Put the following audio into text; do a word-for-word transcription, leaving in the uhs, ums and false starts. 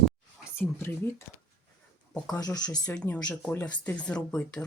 Всім привіт! Покажу, що сьогодні вже Коля встиг зробити.